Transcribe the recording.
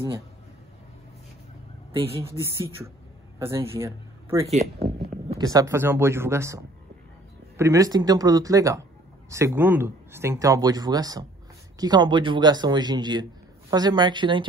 Tem gente de sítio fazendo dinheiro. Por quê? Porque sabe fazer uma boa divulgação. Primeiro, você tem que ter um produto legal. Segundo, você tem que ter uma boa divulgação. O que que é uma boa divulgação hoje em dia? Fazer marketing na internet.